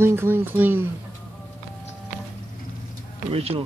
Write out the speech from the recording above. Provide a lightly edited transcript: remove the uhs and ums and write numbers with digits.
Clean, clean, clean. Original.